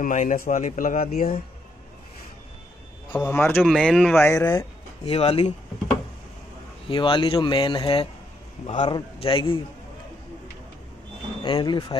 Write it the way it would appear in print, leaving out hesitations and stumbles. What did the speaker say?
Minus वाले पे लगा दिया है। अब हमारा जो मेन वायर है, ये वाली जो मेन है बाहर जाएगी एम्पलीफायर।